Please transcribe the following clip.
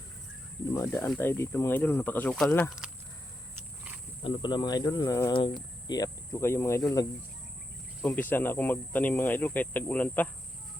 Dumadaan tayo dito mga idol, napakasukal na. Ano pala mga idol, i-update ko kayo mga idol, nag-umpisa na ako magtanim mga idol kahit tag-ulan pa.